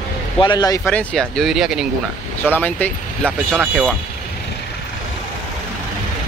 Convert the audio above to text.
¿Cuál es la diferencia? Yo diría que ninguna, solamente las personas que van.